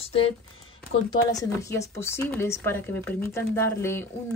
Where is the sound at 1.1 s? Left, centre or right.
Centre.